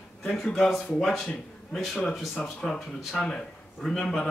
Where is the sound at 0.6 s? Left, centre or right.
Centre.